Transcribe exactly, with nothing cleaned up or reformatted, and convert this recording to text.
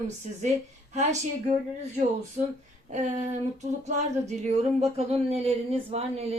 Sizi. Her şey gönlünüzce olsun. E, mutluluklar da diliyorum. Bakalım neleriniz var, neler.